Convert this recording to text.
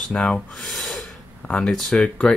now, and it's a great